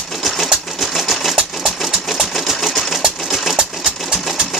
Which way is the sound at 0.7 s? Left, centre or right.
Centre.